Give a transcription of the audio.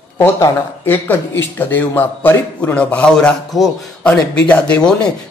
પોતાના એક જ ઈષ્ટદેવમાં પરિપૂર્ણ ભાવ રાખવો અને બીજા દેવોને